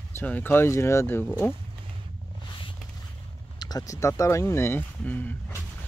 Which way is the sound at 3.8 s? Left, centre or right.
Left.